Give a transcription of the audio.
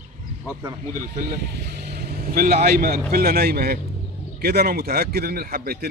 حط يا محمود الفلة، الفلة عايمه، الفلة نايمة اهي كده. أنا متأكد ان الحبايتين.